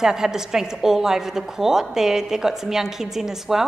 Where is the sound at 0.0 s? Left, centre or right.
Centre.